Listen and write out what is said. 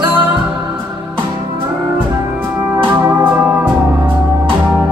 Gone.